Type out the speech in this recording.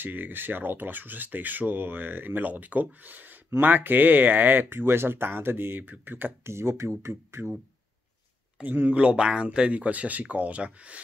Si arrotola su se stesso e melodico, ma che è più esaltante, più cattivo, più inglobante di qualsiasi cosa.